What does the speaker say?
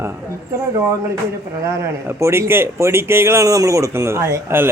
ഇത്തരം രോഗങ്ങൾക്ക് ഇത് പ്രധാനമാണ്. പൊടിക്കൈകളാണ് നമ്മൾ കൊടുക്കുന്നത്. അതെ. അല്ലേ?